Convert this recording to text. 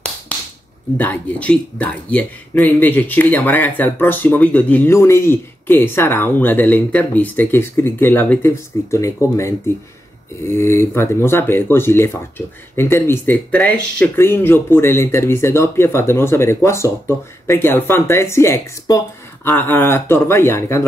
Dai, ci dai. Noi invece ci vediamo, ragazzi, al prossimo video di lunedì, che sarà una delle interviste che l'avete scritto nei commenti. Fatemelo sapere così le faccio. Le interviste trash, cringe oppure le interviste doppie, fatemelo sapere qua sotto, perché al Fantasy Expo a Torvaianica andrò.